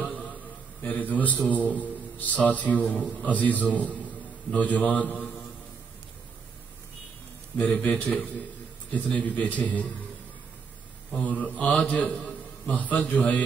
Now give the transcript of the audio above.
मेरे दोस्तों, साथियों, अजीज़ों, नौजवान, मेरे बेटे जितने भी बैठे हैं, और आज महफिल जो है।